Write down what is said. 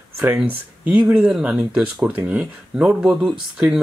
Friends, ಈ ವಿಡಿಯೋದಲ್ಲಿ ನಾನು ನಿಮ್ಗೆ ತಿಳಿಸ್ಕೊಡ್ತೀನಿ. ನೋಡ್ಬೋದು ಸ್ಕ್ರೀನ್.